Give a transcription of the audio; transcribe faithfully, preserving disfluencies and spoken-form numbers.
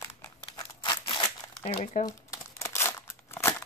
There we go.